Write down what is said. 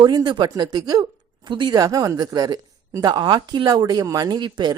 Corinth பட்டணத்துக்கு புதிதாக வந்திருக்கிறாரு. இந்த ஆக்கிலாவுடைய மனைவி பேர்.